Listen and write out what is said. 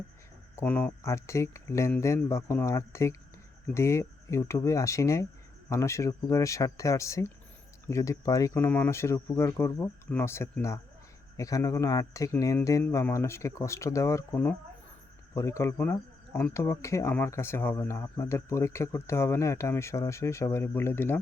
কোনো আর্থিক লেনদেন বা কোনো আর্থিক দিয়ে ইউটিউবে আসি নাই, মানুষের উপকারের স্বার্থে আসছি। যদি পারি কোনো মানুষের উপকার করব, নচেত না। এখানে কোনো আর্থিক লেনদেন বা মানুষকে কষ্ট দেওয়ার কোনো পরিকল্পনা অন্তপক্ষে আমার কাছে হবে না। আপনাদের পরীক্ষা করতে হবে না, এটা আমি সরাসরি সবাই বলে দিলাম।